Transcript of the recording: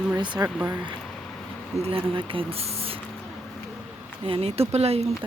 Reservoir. Nilalakad. Ayan, ito pala yung